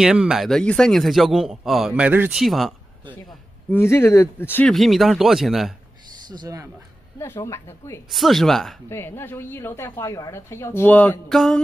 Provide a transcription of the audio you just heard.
年买的，13年才交工啊，买的是期房。期房。你这个70平米当时多少钱呢？ 40万吧。那时候买的贵。 40万。对，那时候一楼带花园的，他要我刚。